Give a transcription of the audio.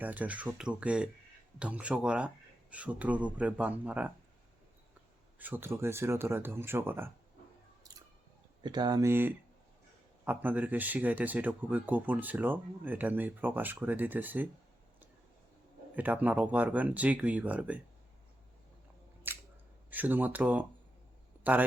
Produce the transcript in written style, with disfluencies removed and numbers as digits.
এটা হচ্ছে শত্রুকে ধ্বংস করা, শত্রুর উপরে বান মারা, শত্রুকে চিরতরে ধ্বংস করা। এটা আমি আপনাদেরকে শিখাইতেছি, এটা খুবই গোপন ছিল, এটা আমি প্রকাশ করে দিতেছি। এটা আপনারাও পারবেন, যে কেউই পারবে, শুধুমাত্র তারাই।